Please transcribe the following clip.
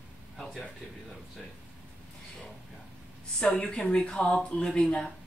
Healthy activities, I would say. So, yeah. So you can recall living a